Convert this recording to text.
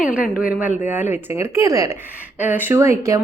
ഞങ്ങൾ രണ്ടുപേരും വലതുകാല് വെച്ച് അങ്ങോട്ട് കയറുകയാണ്. ഷൂ അയക്കാൻ.